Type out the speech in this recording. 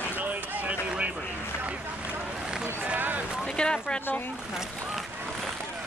Sammy Raymer. Pick it up, Rendell.